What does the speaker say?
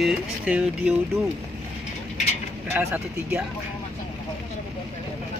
Studio Du PA13.